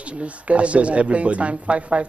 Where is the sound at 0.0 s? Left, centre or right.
Right.